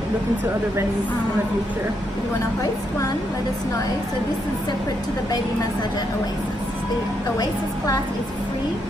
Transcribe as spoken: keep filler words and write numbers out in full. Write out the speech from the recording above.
Look into other venues in the future. If you want to host one, let us know. So this is separate to the baby massage at Oasis. The Oasis class is free.